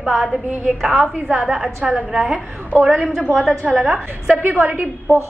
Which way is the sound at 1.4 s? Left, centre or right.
Centre.